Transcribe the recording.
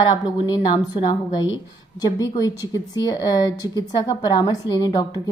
आप लोगों ने नाम सुना होगा ये। जब भी कोई चिकित्सा का परामर्श लेने डॉक्टर के